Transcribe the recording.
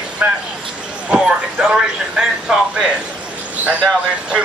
Smash for acceleration and top end. And now there's two.